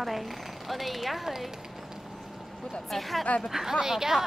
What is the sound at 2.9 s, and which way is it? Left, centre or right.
Speech, centre.